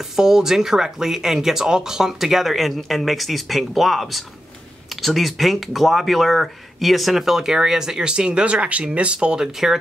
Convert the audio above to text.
Folds incorrectly and gets all clumped together and makes these pink blobs. So these pink globular eosinophilic areas that you're seeing, those are actually misfolded.